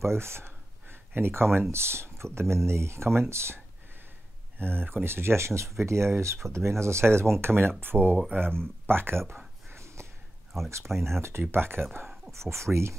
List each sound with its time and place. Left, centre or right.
0.0 s speech: right
4.6 s speech: right
8.4 s speech: centre
8.8 s speech: right
9.7 s a sound: right
11.0 s speech: right
11.5 s speech: right
12.3 s speech: right